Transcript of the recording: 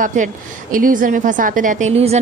फिर इल्यूजन में फंसाते रहते हैं, इल्यूजन।